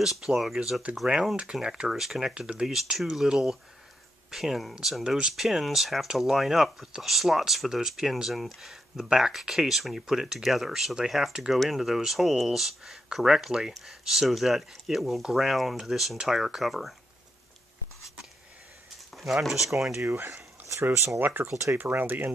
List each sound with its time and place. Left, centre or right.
0.0 s speech: centre
19.1 s speech: centre
20.2 s a sound: right
20.9 s speech: right
21.2 s speech: right